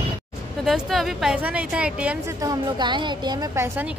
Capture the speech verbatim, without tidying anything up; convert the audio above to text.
तो दोस्तों अभी पैसा नहीं था A T M से, तो हम लोग आए हैं A T M में पैसा निकाल।